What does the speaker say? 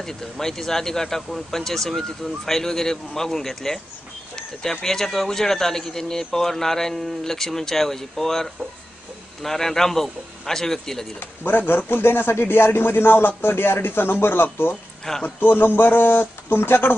तिथं माहितीचा अधिकार टाकून पंचायत समितीतून फाईल वगैरे मागून घेतल्या, तर त्या याच्यात उजेडात आलं की त्यांनी पवार नारायण लक्ष्मणच्या ऐवजी पवार नारायण रामभाऊ अशा व्यक्तीला दिलं. बरं, घरकुल देण्यासाठी डीआरडी मध्ये नाव लागतं, डीआरडीचा नंबर लागतो. हा. मग तो नंबर तुमच्याकडे.